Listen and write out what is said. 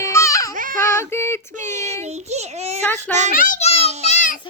Kavga etmeyin. 1, 2, 3, Saklandı. 4, 5.